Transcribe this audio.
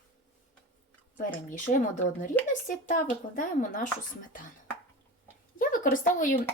Перемішуємо до однорідності та викладаємо нашу сметану. Я використовую